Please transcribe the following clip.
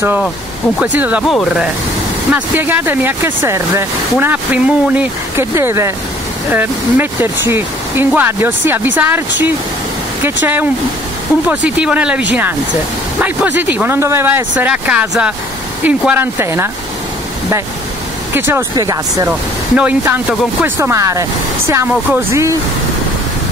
Un quesito da porre, ma spiegatemi a che serve un'app Immuni che deve metterci in guardia, ossia avvisarci che c'è un positivo nelle vicinanze. Ma il positivo non doveva essere a casa in quarantena? Beh, che ce lo spiegassero. Noi intanto con questo mare siamo così.